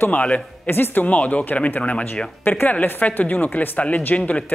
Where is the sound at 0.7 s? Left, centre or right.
Left.